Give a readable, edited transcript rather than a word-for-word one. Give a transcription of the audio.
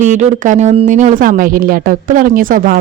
Video എടുക്കാനും ഒന്നിനും അവൾ സമ്മതിക്കില്ല കേട്ടോ. ഇപ്പോൾ തുടങ്ങിയ സ്വഭാവം.